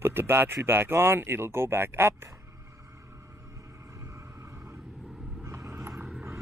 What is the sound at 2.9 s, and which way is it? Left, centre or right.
Vehicle, right.